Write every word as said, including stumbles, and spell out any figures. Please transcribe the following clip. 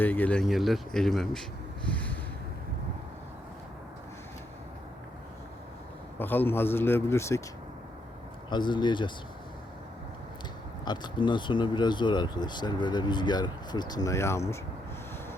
Gelen yerler erimemiş. Bakalım hazırlayabilirsek hazırlayacağız. Artık bundan sonra biraz zor arkadaşlar. Böyle rüzgar, fırtına, yağmur.